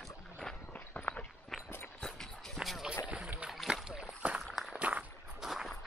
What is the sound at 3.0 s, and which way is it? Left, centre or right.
Rowboat, right.